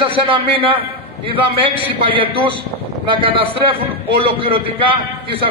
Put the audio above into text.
Σε ένα μήνα είδαμε 6 παγετούς να καταστρέφουν ολοκληρωτικά τις